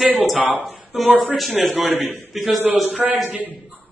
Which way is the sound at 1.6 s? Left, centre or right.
Centre.